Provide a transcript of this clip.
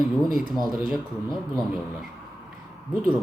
Yoğun eğitim aldıracak kurumlar bulamıyorlar. Bu durum.